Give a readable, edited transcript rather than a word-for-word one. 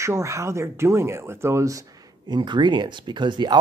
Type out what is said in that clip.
Sure how they're doing it with those ingredients, because the